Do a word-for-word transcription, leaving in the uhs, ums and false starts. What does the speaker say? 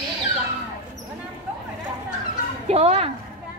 Chưa.